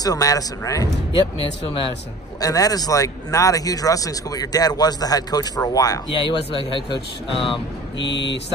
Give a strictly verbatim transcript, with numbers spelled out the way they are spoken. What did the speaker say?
Mansfield Madison, right? Yep, Mansfield Madison. And that is like not a huge wrestling school, but your dad was the head coach for a while. Yeah, he was the head coach. Um, he stopped.